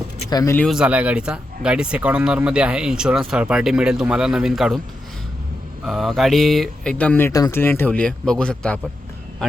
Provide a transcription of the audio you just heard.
Family use झाला आहे गाडीचा. गाडी सेकंड ओनरमध्ये आहे. Insurance third party मिळेल तुम्हाला नवीन काढून. गाडी एकदम नीट अँड क्लीन ठेवली आहे, बघू शकता आपण. आणि.